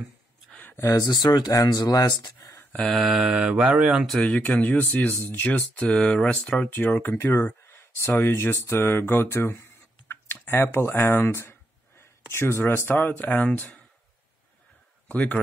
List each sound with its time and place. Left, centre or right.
0.7 s speech: left
2.9 s mantra: centre
3.2 s speech: centre
4.4 s speech: left
5.6 s speech: centre
6.7 s speech: left
15.0 s speech: left